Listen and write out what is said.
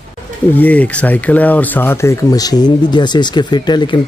ये एक साइकिल है और साथ एक मशीन भी जैसे इसके फिट है, लेकिन।